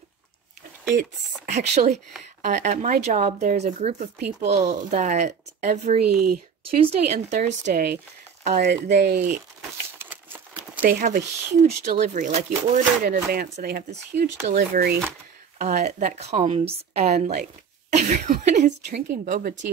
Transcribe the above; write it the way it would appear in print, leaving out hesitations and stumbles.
It's actually, at my job, there's a group of people that every Tuesday and Thursday, they have a huge delivery. Like, you order it in advance, and they have this huge delivery that comes, and like everyone is drinking boba tea.